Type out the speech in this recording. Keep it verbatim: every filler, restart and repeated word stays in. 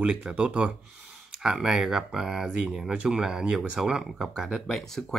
Lịch là tốt thôi. Hạn này gặp à, gì nhỉ? Nói chung là nhiều cái xấu lắm, gặp cả đất bệnh, sức khỏe.